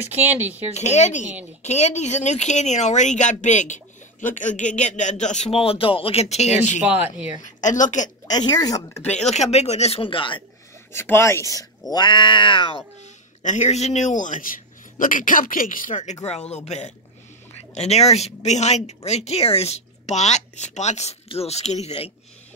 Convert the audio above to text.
Candy. Here's Candy. The new candy. Candy's a new candy and already got big. Look, getting a small adult. Look at Tangy. Here's Spot here. And look at, and here's a big, look how big one this one got. Spice. Wow. Now here's the new ones. Look at Cupcake starting to grow a little bit. And there's behind, right there is Spot. Spot's little skinny thing.